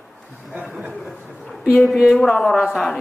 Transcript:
Piye-piye ora ana rasane.